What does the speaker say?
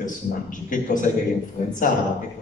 Personaggi, che cos'è che li influenzava, che